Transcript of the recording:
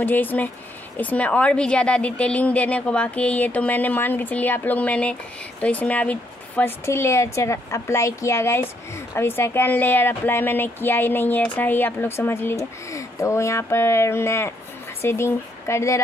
मुझे इसमें और भी ज़्यादा डिटेलिंग देने को बाकी है। ये तो मैंने मान के चलिए आप लोग, मैंने तो इसमें अभी फर्स्ट ही लेयर अप्लाई किया गाइस, अभी second layer apply मैंने किया ही नहीं है, ऐसा ही आप लोग समझ लीजिए। तो यहाँ पर मैं शेडिंग कर दे रहा।